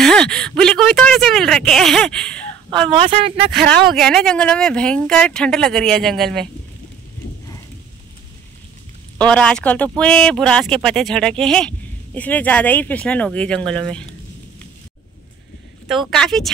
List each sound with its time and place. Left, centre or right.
0.0 s a sound: centre
2.9 s speech: right
3.8 s speech: centre
9.2 s speech: centre
16.1 s speech: centre